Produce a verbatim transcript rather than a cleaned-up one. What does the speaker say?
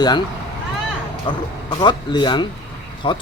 ลือง รถเหลือง